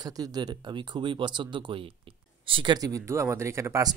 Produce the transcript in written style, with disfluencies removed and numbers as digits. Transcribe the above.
শিক্ষার্থীদের আমি খুবই পছন্দ করি। শিক্ষার্থীবৃন্দু, আমাদের এখানে 5।